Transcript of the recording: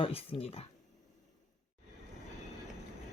있습니다.